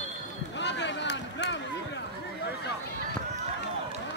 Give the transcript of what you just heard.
Bravo, Ivan, bravo, igra!